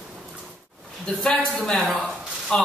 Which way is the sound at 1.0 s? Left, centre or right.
Centre.